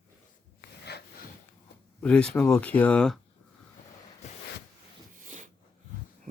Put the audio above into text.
Resme bak ya.